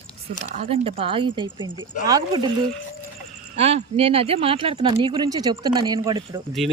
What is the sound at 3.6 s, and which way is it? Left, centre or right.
Speech, right.